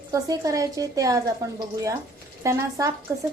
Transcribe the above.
कसे करायचे ते आज आपण बघूया. त्यांना साफ कसं